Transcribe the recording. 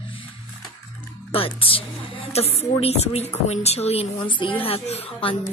But the 43 quintillion ones that you have on